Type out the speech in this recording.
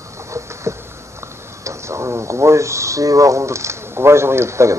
うん、小林は本当、小林も言ったけど。